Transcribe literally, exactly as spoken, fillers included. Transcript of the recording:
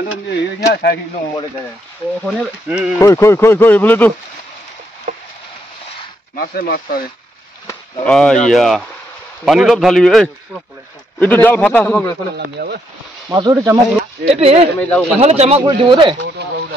খৈ খৈ খৈ খৈ এইফালেতো। মাছে মাছ। আইয়া, পানী অলপ ঢালিবি। এই এইটো জাল ফাটা। মাজতে জমা কৰি এপে এফালে জমা কৰি দিব দে।